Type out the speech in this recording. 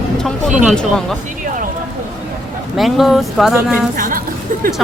청포도만 추가인가? Mangoes, bananas.